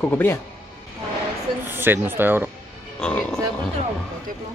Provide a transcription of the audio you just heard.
Koliko prije? 700 euro. Za garderobu, to je bilo.